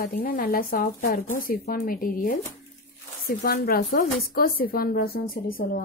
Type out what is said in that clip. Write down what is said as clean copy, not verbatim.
பார்த்தீங்கன்னா நல்லா சாஃப்டாக இருக்கும். Chiffon material, chiffon brasso, viscose chiffon பிராசோன்னு சொல்லி சொல்லுவாங்க.